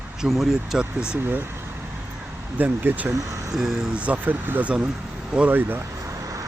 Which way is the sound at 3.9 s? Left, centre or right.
Right.